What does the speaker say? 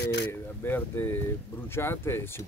Verde bruciate si